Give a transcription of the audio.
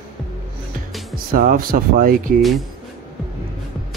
साफ सफाई की।